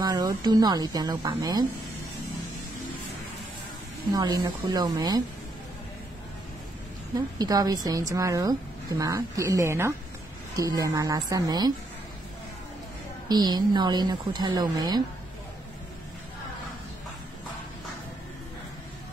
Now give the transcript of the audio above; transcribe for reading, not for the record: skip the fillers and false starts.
မတို့2 knot လေးပြန်လုပ်ပါမယ်။ Knot လေးနှစ်ခုလုပ်မယ်နော်။ပြီးတော့ပြီဆိုရင်ကျမတို့ဒီမှာဒီအလယ်နော်၊ဒီအလယ်မှာလာဆက်မယ်။ပြီးရင် knot လေးနှစ်ခုထပ်လုပ်မယ်။